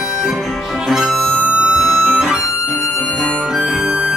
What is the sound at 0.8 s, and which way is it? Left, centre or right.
Music, centre.